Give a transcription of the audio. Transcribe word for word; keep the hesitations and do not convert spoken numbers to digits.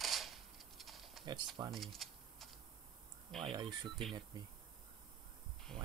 That's funny. Why are you shooting at me? Why?